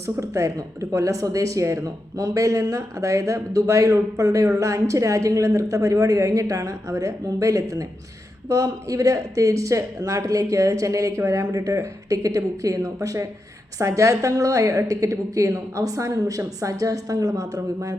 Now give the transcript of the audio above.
സുഹൃത്തായിരുന്നു, ഒരു കൊല്ലം സ്വദേശിയായിരുന്നു. മുംബൈയിൽ നിന്ന്, അതായത് ദുബായിൽ ഉൾപ്പെടെയുള്ള 5 രാജ്യങ്ങളിലെ നൃത്ത പരിപാടി കഴിഞ്ഞിട്ടാണ് അവർ മുംബൈയിലെത്തുന്നത്. അപ്പോൾ ഇവർ തിരിച്ച് നാട്ടിലേക്ക്, ചെന്നൈയിലേക്ക് വരാൻ വേണ്ടിയിട്ട് ടിക്കറ്റ് ബുക്ക് ചെയ്യുന്നു. പക്ഷേ സജാദ് തങ്ങളും ടിക്കറ്റ് ബുക്ക് ചെയ്യുന്നു. അവസാന നിമിഷം സജാദ് തങ്ങൾ മാത്രം വിമാനത്തിൽ